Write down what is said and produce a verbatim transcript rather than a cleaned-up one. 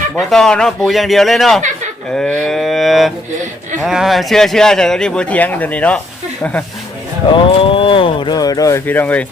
บ่ต่อเนาะปูอย่างเดียวเลยเนาะเออ อ่าเชื่อเชื่อใช่ตอนนี้บ่เถียงตัวนี้เนาะ โอ้โดยโดยพี่น้องเอ้ย。